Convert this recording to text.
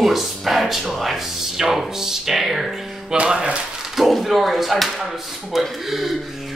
A spatula, I'm so scared. Well, I have golden Oreos. I'm a sweat.